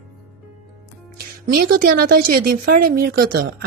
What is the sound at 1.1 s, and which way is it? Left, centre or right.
Speech, right.